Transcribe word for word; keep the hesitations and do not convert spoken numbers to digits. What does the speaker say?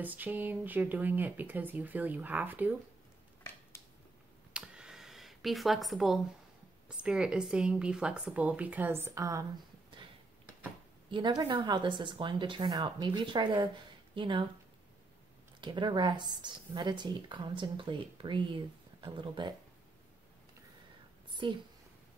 This change, you're doing it because you feel you have to. Be flexible. Spirit is saying be flexible because um, you never know how this is going to turn out. Maybe try to, you know, give it a rest, meditate, contemplate, breathe a little bit. Let's see.